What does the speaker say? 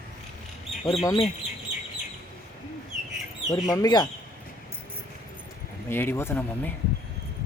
ఓరి మమ్మీ, ఓరి మమ్మీగా, ఏడికి పోతున్నా మమ్మీ?